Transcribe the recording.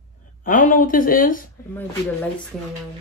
I don't know what this is. It might be the light skin one.